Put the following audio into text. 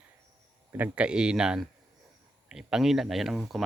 Pinagkainan. Ay, pangilan na yun ang.